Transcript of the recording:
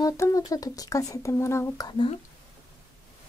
音もちょっと聞かせてもらおうかな。